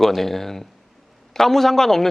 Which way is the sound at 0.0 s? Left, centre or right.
Centre.